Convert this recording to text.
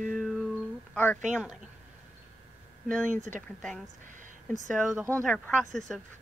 our family. Millions of different things. And so the whole entire process of